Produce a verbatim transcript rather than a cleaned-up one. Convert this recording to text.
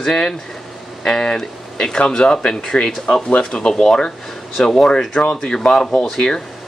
In and it comes up and creates uplift of the water. So water is drawn through your bottom holes here.